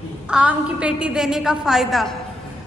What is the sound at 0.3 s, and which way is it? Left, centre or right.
A woman's voice, centre.